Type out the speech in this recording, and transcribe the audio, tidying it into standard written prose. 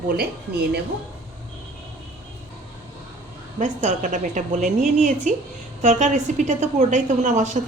বলে নিয়ে নেব। ব্যাস, তরকাটা আমি একটা বলে নিয়ে নিয়েছি। তরকার রেসিপিটা তো পুরোটাই তোমরা আমার সাথে।